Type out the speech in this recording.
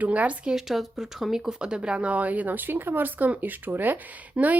Dżungarskiej jeszcze oprócz chomików odebrano jedną świnkę morską i szczury. No i